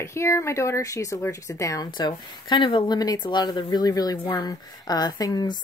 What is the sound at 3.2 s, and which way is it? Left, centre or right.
Speech, left.